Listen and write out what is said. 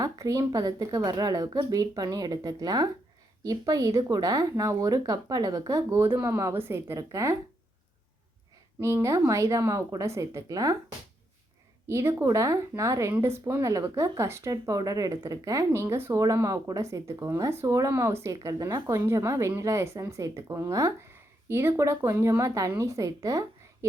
Cream பதத்துக்கு வர்ற அளவுக்கு பீட் பண்ணி எடுத்துக்கலாம். இப்போ இது கூட நான் 1 கப் அளவுக்கு கோதுமை மாவு சேர்த்துருக்கேன். நீங்கள் மைதா மாவு கூட சேர்த்துக்கலாம். இது கூட நான் 2 ஸ்பூன் அளவுக்கு கஸ்டர்ட் பவுடர் எடுத்திருக்கேன். நீங்கள் சோள மாவு கூட சேர்த்துக்கோங்க. சோள மாவு சேர்க்குறதுனா கொஞ்சமாக வெண்ணிலா எசன்ஸ் சேர்த்துக்கோங்க. இது கூட கொஞ்சமாக தண்ணி சேர்த்து.